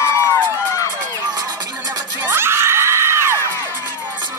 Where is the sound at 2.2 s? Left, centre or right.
Right.